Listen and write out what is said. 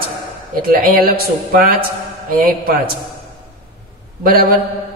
એટલે અહીંયા લખશું 5, અહીંયા 5, બરાબર.